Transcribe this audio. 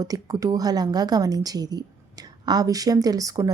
కుతూహలంగా గమనించేది. ఆ విషయం తెలుసుకున్న.